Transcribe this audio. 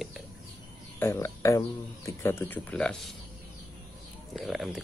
LM317. LM.